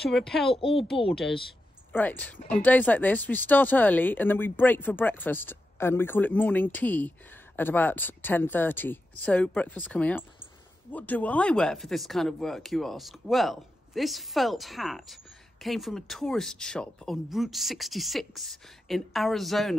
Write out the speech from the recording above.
To repel all boarders. Right, on days like this, we start early and then we break for breakfast, and we call it morning tea at about 10:30. So breakfast coming up. What do I wear for this kind of work, you ask? Well, this felt hat came from a tourist shop on Route 66 in Arizona.